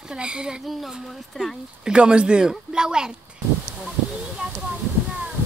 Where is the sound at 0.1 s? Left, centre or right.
Centre.